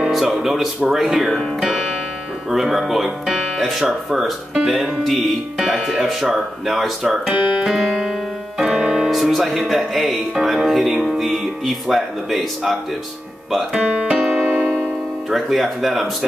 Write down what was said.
So notice we're right here. Remember, I'm going F sharp first, then D, back to F sharp. Now I start. As soon as I hit that A, I'm hitting the E flat and the bass octaves. But directly after that, I'm